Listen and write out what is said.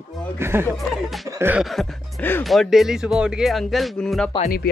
और डेली सुबह उठ के अंकल गुनगुना पानी पिया।